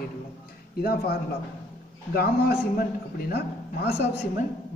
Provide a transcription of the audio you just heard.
இருக்கும். இதுதான் formula. Gamma cement அப்படின்னா mass of cement.